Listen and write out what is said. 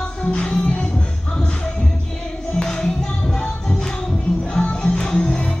I'ma say it again, they ain't got nothing on me, nothing on me.